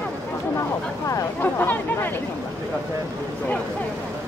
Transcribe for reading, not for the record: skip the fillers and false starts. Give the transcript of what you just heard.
上班好快哦，上班好慢的上班。